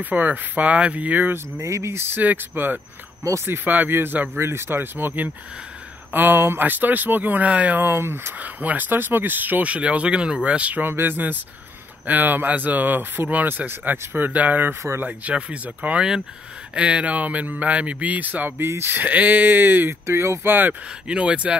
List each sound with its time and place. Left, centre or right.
0.0 s speech: right
1.6 s speech: right
2.1 s speech: right
7.8 s speech: right
8.4 s speech: right
10.9 s speech: right
18.6 s speech: right
18.9 s speech: right
19.9 s speech: right
21.1 s speech: right